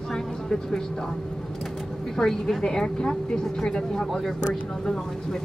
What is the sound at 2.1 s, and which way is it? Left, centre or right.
A woman's voice, centre.